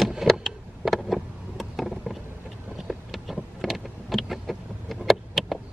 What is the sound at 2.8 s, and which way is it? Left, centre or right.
Vehicle, centre.